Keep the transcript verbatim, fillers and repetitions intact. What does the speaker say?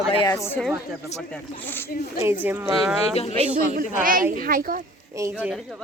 সবাই আছে, এই যে মা, ভাই, এই যে।